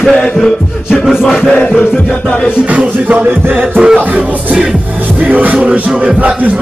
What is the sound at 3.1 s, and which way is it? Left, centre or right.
Music, right.